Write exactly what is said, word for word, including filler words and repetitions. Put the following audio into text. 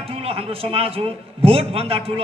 ठुलो हाम्रो समाज हो, भोटभन्दा ठुलो।